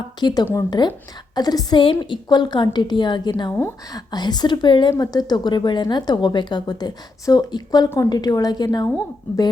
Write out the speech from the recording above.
ಅಕ್ಕಿ ತೊಗೊಂಡ್ರೆ ಅದರ ಸೇಮ್ ಈಕ್ವಲ್ ಕ್ವಾಂಟಿಟಿಯಾಗಿ ನಾವು ಹೆಸರುಬೇಳೆ ಮತ್ತು ತೊಗರಿಬೇಳೆನ ತೊಗೋಬೇಕಾಗುತ್ತೆ. So equal quantity ಒಳಗೆ ನಾವು.